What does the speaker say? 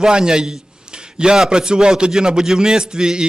Я працював тоді на будівництві.